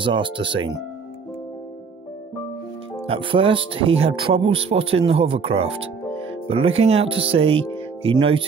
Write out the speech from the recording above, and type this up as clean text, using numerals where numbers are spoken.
Disaster scene. At first, he had trouble spotting the hovercraft, but looking out to sea, he noticed.